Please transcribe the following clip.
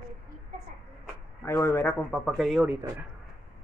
Ahí voy a ver a con papá que llegue ahorita, ¿verdad?